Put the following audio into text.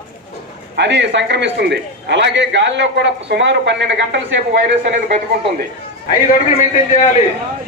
అది సంక్రమిస్తుంది. అలాగే గాలిలో కూడా సుమారు 12 గంటల సేపు వైరస్ అనేది బతికుంటుంది. 5 అడుగులు మెయింటైన్ చేయాలి.